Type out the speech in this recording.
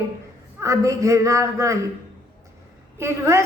आम्ही घेणार नाही. इन्व्हेस्ट.